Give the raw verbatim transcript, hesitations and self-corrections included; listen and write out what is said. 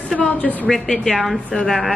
First of all, just rip it down so that